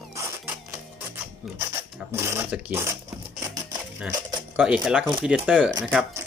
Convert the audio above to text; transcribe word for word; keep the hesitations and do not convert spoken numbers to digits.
อืมครับ Demon Skin นะก็เอกลักษณ์ของ Predator นะครับ